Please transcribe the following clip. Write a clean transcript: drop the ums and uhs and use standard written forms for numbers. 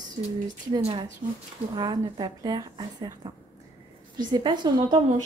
Ce style de narration pourra ne pas plaire à certains. Je sais pas si on entend mon